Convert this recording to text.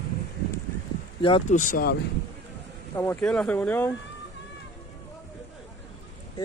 Ya tú sabes. Estamos aquí en la reunión.